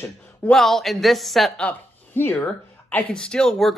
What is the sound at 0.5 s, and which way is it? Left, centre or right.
Speech, centre.